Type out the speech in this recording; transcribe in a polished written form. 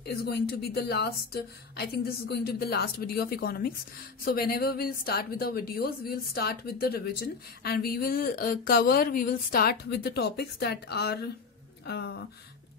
Is going to be the last, I think this is going to be the last video of economics. So whenever we'll start with the videos, we'll start with the revision, and we will start with the topics that are